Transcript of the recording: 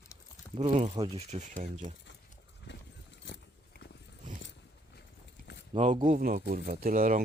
Bruno, chodzisz tu wszędzie. No gówno, kurwa, tyle rąk.